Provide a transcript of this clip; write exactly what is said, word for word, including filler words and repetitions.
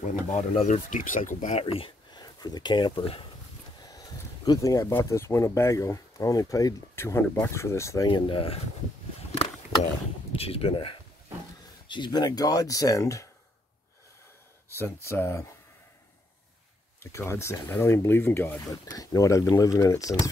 Went and bought another deep cycle battery for the camper. Good thing I bought this Winnebago. I only paid two hundred bucks for this thing, and uh, well, she's been a she's been a godsend since uh, a godsend. I don't even believe in God, but you know what? I've been living in it since.